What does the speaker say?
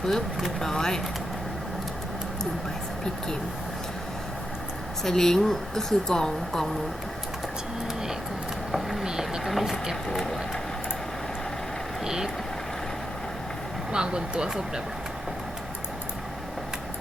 ปึ๊บเรียบร้อย ลืมไปผิดเกม syringe ก็คือกองนู้น ใช่ของมีแล้วก็มี scaffold ด้วย take วางบนตัวศพได้ปะ?